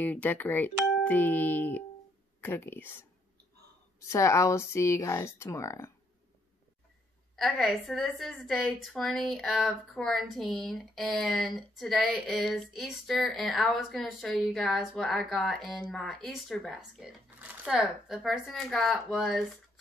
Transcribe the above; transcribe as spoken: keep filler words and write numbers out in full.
Decorate the cookies. So I will see you guys tomorrow. Okay, so this is day twenty of quarantine, and today is Easter, and I was gonna show you guys what I got in my Easter basket. So the first thing I got was